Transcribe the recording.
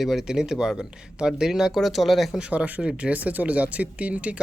ডেলিভারিতে নিতে পারবেন। তার দেরি না করে চলেন এখন সরাসরি ড্রেসে চলে যাচ্ছি। তিনটি।